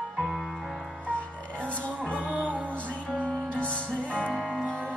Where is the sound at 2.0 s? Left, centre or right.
Right.